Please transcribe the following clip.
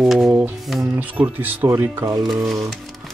Un scurt istoric al